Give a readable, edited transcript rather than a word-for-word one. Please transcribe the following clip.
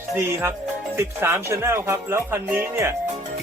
HD ครับ 13 Channel ครับ แล้วคันนี้เนี่ย